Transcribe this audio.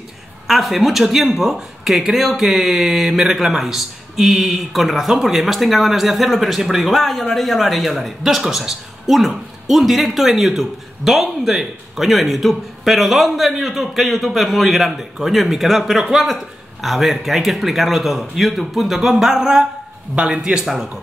Hace mucho tiempo que creo que me reclamáis. Y con razón, porque además tengo ganas de hacerlo, pero siempre digo, va, ya lo haré, ya lo haré, ya lo haré. Dos cosas. Uno, un directo en YouTube. ¿Dónde? Coño, en YouTube. ¿Pero dónde en YouTube? Que YouTube es muy grande. Coño, en mi canal. ¿Pero cuál? A ver, que hay que explicarlo todo. youtube.com/valentiestaloco.